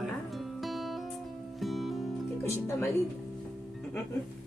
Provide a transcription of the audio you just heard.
Ah, qué cosita más linda.